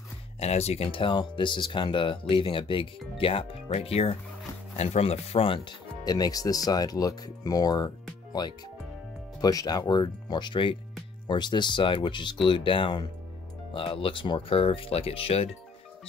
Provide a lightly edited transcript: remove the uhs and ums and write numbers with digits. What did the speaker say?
And as you can tell, this is kind of leaving a big gap right here. And from the front, it makes this side look more like pushed outward, more straight. Whereas this side, which is glued down, looks more curved like it should.